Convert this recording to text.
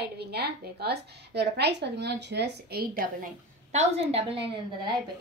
ஆயிடுவீங்க. Because இதோட price பார்த்தீங்கன்னா ஜஸ்ட் 899, 1099 இருந்ததெல்லாம் இப்போ.